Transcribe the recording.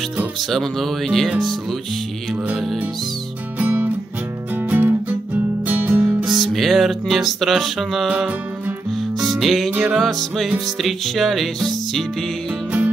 Чтоб со мной не случилось. Смерть не страшна, с ней не раз мы встречались в степи.